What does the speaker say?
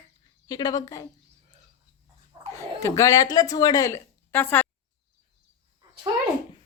इकडं बघ काय ते गळ्यातलंच वडल तसा. छोड.